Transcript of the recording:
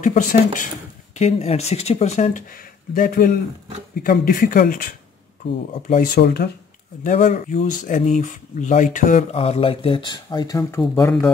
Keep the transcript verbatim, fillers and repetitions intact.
forty percent tin and sixty percent, that will become difficult to apply solder. Never use any lighter or like that item to burn the